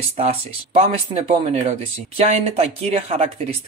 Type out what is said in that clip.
τάσεις. Πάμε στην επόμενη ερώτηση. Ποια είναι τα κύρια χαρακτηριστικά